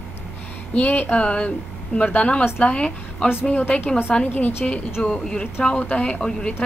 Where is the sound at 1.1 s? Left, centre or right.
Left.